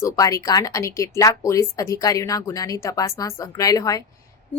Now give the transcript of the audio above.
સોપારીકાંડ અને કેટલાક પોલીસ અધિકારીઓના ગુનાની તપાસમાં સંકળાયેલ હોય.